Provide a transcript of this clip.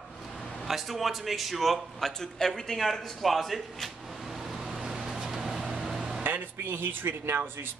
I still want to make sure I took everything out of this closet, and it's being heat treated now as we speak.